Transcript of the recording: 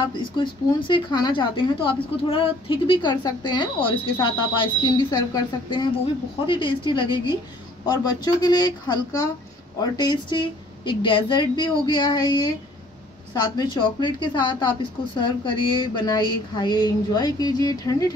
आप इसको स्पून से खाना चाहते हैं तो आप इसको थोड़ा थिक भी कर सकते हैं और इसके साथ आप आइसक्रीम भी सर्व कर सकते हैं, वो भी बहुत ही टेस्टी लगेगी। और बच्चों के लिए एक हल्का और टेस्टी एक डेजर्ट भी हो गया है ये। साथ में चॉकलेट के साथ आप इसको सर्व करिए, बनाइए, खाइए, एंजॉय कीजिए। ठंडी।